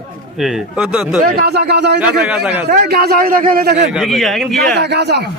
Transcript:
এই গাজা গাজা, এই দেখেন, এই গাজা, এই দেখেন, এই দেখেন, গাজা গাজা।